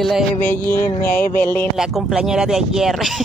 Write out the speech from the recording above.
La Evelyn, la cumpleañera de ayer.